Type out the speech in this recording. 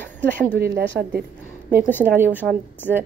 الحمد لله. اش غدير؟ ما يمكنش غادي واش.